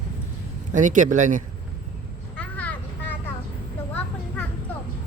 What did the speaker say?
อันนี้เก็บอะไรเนี่ย อาหารปลาเต่าหรือว่าคุณทำตก